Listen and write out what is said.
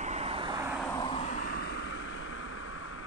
(no speech)